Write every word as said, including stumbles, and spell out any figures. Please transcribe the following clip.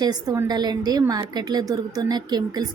చేస్తూ ఉండాలండి. మార్కెట్లో దొరుకుతున్న కెమికల్స్.